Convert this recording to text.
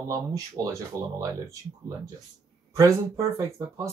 Tamamlanmış olacak olan olaylar için kullanacağız. Present Perfect ve Past